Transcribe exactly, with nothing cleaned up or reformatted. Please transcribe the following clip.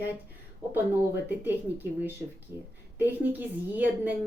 Опановувати техніки вишивки, техніки з'єднання.